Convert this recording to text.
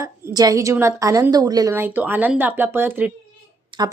ज्याही जीवनात आनंद उरलेला नाही तो आनंद आपला परत.